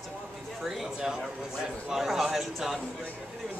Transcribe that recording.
Be free. Remember how hesitant? Like, you didn't even.